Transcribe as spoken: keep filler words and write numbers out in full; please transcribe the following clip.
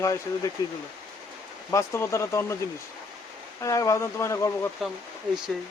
হয় সেটা দেখতেই পেলো। বাস্তবতাটা তো অন্য জিনিস। আমি আগে ভাবতাম তোমার গল্প করতাম এই সেই।